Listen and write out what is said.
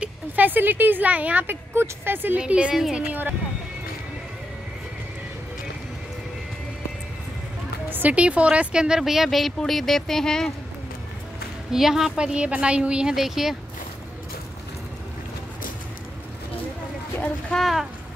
Facilities लाएं, यहाँ पे कुछ फैसिलिटीज नहीं है। नहीं हो रहा। सिटी फॉरेस्ट के अंदर भैया भेलपूरी देते हैं। यहाँ पर ये बनाई हुई है, देखिए। चरखा।